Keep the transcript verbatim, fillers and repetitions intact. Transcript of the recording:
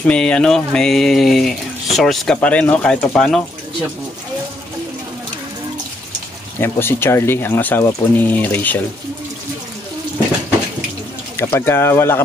May ano, may source ka pa rin, no, kahit pa paano. Siya po. Yan po si Charlie, ang asawa po ni Rachel. Kapag ka wala ka